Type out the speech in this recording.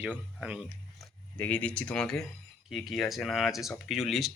আমি দেখিয়ে দিচ্ছি তোমাকে কী কী আছে না আছে সব কিছু লিস্ট।